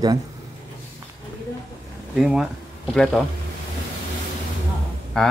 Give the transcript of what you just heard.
Diyan. Tingnan mo nga. Kompleto? Oo.